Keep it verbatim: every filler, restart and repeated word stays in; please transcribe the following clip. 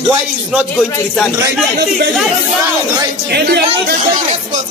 Why he's not going to return it? And we are not begging.